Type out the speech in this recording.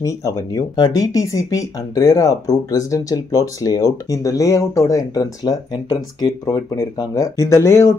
Avenue, DTCP and RERA approved residential plots layout. இந்த லே அவுட்டோட என்ட்ரன்ஸ்ல entrance gate provide பண்ணிருக்காங்க. இந்த லே அவுட்.